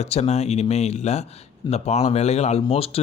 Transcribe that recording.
பிரச்சனை இனிமே இல்லை. இந்த பாலம் வேலைகள் ஆல்மோஸ்ட்.